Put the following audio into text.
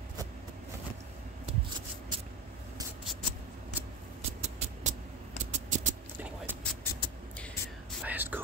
Anyway, I asked Google.